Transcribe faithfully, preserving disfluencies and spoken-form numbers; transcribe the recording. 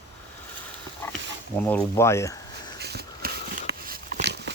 Воно рубає.